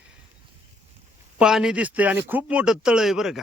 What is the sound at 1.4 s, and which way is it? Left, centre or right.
Speech, centre.